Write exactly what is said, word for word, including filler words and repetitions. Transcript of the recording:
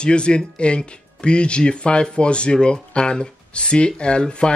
Using ink P G five four zero and C L five.